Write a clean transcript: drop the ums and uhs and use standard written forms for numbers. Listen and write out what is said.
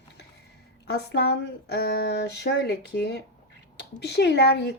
Aslan şöyle ki bir şeyler.